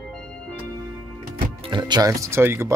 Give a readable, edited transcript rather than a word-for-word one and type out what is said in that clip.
And it chimes to tell you goodbye.